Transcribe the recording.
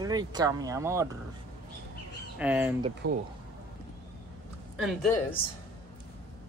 Rica, mi amor. And the pool. And this.